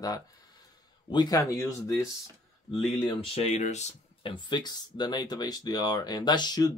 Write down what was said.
That we can use these Lilium shaders and fix the native HDR, and that should